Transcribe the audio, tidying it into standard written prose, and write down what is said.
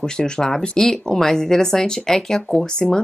Com os teus lábios. E o mais interessante é que a cor se mantém.